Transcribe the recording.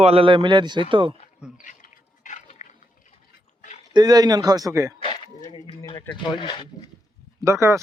ওয়ালে মিলিয়ে দিছে তো। এই যে ইউনিয়ন খাওয়াইছো কে? একটা খাওয়াই দিছি। দরকার।